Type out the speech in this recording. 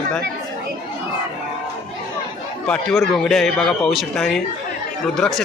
पाठीवर घोंगडे आहे बघा, पाहू शकता आणि रुद्राक्ष.